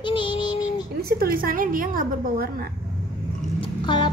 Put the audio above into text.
Ini. Ini sih tulisannya dia nggak berubah warna. Kalau